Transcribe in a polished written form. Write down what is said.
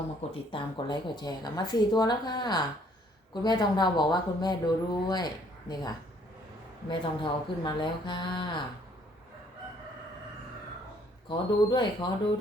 มากดติดตามกดไลค์กดแชร์ค่ะมาสี่ตัวแล้วค่ะ คุณแม่ทองเทาบอกว่าคุณแม่ดูด้วยนี่ค่ะ แม่ทองเทาขึ้นมาแล้วค่ะ ขอดูด้วยขอดู